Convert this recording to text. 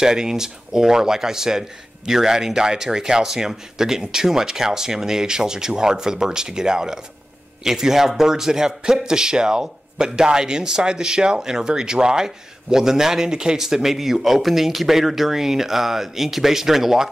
Settings, or like I said, you're adding dietary calcium, they're getting too much calcium and the eggshells are too hard for the birds to get out of. If you have birds that have pipped the shell but died inside the shell and are very dry, well, then that indicates that maybe you opened the incubator during incubation, during the lockdown.